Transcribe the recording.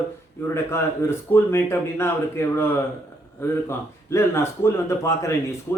இவர் school mate அப்படின்னா அவருக்கு எவ்வளோ இது இருக்கும். இல்லை, நான் ஸ்கூல் வந்து பார்க்குறேன், நீ ஸ்கூல்.